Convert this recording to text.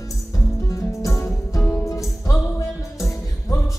Oh, women, won't